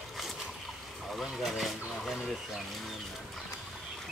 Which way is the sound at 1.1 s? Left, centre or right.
Centre.